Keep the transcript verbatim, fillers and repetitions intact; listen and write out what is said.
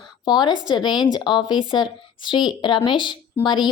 Forest range officer Shri Ramesh మరియు.